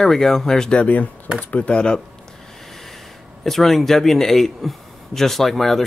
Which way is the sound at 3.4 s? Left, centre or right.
Centre.